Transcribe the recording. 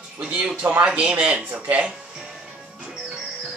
with you till my game ends, okay?